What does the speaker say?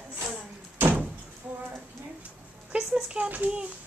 Christmas candy.